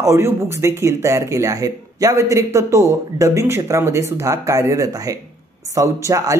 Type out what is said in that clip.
Audio books देखील तयार केल्या आहेत. या व्यतिरिक्त तो डबिंग क्षेत्रामध्ये सुद्धा कार्यरत आहे. साऊथच्या.